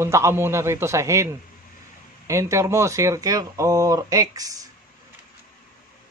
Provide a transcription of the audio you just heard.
Punta ka muna rito sa hen. Enter mo circle or X.